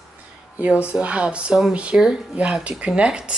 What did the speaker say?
You also have some here you have to connect.